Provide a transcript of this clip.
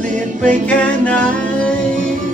ลี่ยนไปแค่ไหน